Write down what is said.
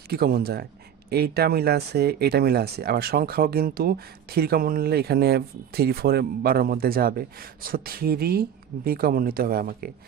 কি কমন যায়? এইটা মিল আছে, এইটা মিল আছে, আবার সংখ্যাও কিন্তু 3 কমন নিলে এখানে 3 4 12-র মধ্যে যাবে। So 3b common নিতে হবে আমাকে।